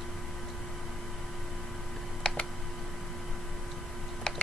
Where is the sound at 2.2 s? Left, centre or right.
Left.